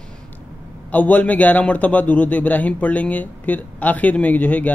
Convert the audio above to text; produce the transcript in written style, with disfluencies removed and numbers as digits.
अव्वल में 11 मरतबा दुरूद इब्राहिम पढ़ लेंगे, फिर आखिर में जो है।